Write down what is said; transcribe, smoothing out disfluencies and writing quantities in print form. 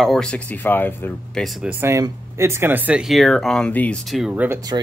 Or 65, they're basically the same. It's gonna sit here on these two rivets right